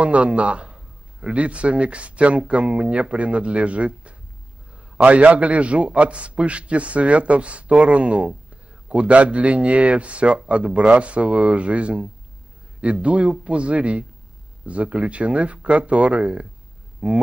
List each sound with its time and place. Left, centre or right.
0.0 s a man's voice: right